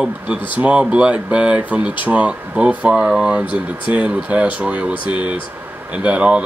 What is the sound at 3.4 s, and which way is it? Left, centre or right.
Speech, right.